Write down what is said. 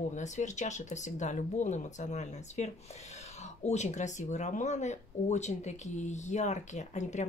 Сфера чаши — это всегда любовная, эмоциональная сфера. Очень красивые романы, очень такие яркие, они прям.